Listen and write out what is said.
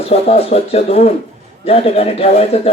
स्वतः स्वच्छ धुवून ज्या ठिकाणी ठेवायचं त्या.